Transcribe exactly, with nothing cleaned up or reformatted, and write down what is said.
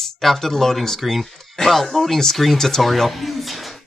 After the loading screen. Well, loading screen tutorial.